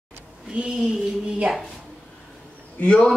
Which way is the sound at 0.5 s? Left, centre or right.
Right.